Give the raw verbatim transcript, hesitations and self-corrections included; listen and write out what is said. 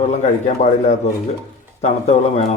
വെള്ളം കഴിക്കാൻ പാടില്ലാത്തവർക്ക് തണുത്ത വെള്ളം വേണം.